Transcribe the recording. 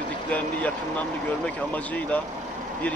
Yakından görmek amacıyla bir